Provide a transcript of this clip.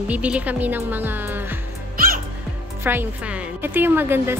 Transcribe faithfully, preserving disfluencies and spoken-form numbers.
Bibili kami ng mga frying pan. Ito yung maganda.